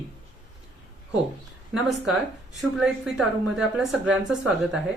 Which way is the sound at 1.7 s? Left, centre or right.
Centre.